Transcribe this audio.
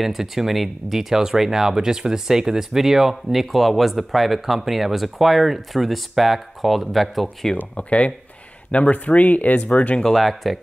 Into too many details right now, but just for the sake of this video, Nikola was the private company that was acquired through the SPAC called VectalQ, okay? Number three is Virgin Galactic.